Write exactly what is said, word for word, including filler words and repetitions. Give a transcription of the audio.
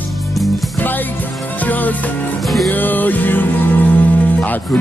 Might just kill you. I could.